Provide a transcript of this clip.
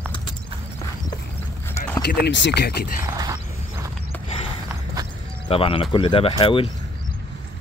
بعد كده نمسكها كده. طبعا أنا كل ده بحاول.